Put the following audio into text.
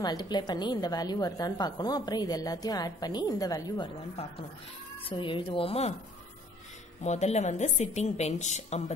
Multiply பண்ணி இந்த value வருதான்னு பார்க்கணும். அப்புறம் இது எல்லாத்தையும் ஆட் பண்ணி இந்த வேல்யூ வருதான்னு பார்க்கணும். ஸோ எழுதுவோமா? முதல்ல வந்து சிட்டிங் பெஞ்ச் 50.